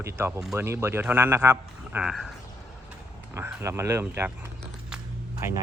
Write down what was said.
ติดต่อผมเบอร์นี้เบอร์เดียวเท่านั้นนะครับ มาเรามาเริ่มจาก ภายใน